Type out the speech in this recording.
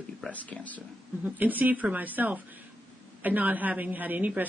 Breast cancer. Mm-hmm. And see for myself, not having had any breast